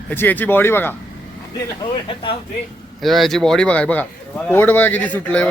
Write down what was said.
याची बॉडी बघा, हे बघा, याची बॉडी बघा, हे बघा, पोट बघा किती सुटलंय.